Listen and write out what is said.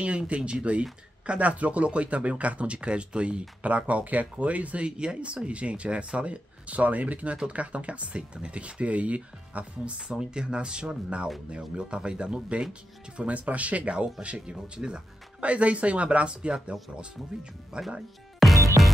Entendido aí. Cadastrou, colocou aí também um cartão de crédito aí pra qualquer coisa. E é isso aí, gente. É só lembre que não é todo cartão que aceita, né? Tem que ter aí a função internacional, né? O meu tava aí da Nubank, que foi mais pra chegar. Opa, cheguei, vou utilizar. Mas é isso aí, um abraço e até o próximo vídeo. Bye, bye.